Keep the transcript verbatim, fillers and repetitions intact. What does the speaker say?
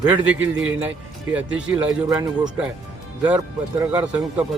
भेट देखील दिली नाही. ही अतिशय लाजिरवाणी गोष्ट आहे. जर पत्रकार संयुक्त.